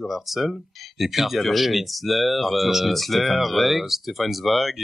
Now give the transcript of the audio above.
Herzl. Et puis Arthur Schnitzler, Stefan Zweig.